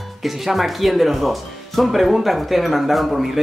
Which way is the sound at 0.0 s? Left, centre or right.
Centre.